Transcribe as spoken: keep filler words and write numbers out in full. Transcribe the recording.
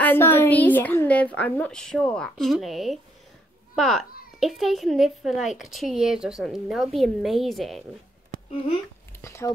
So, And the bees yeah. can live, I'm not sure actually, mm-hmm. but if they can live for like two years or something, that would be amazing. Mm-hmm. Tell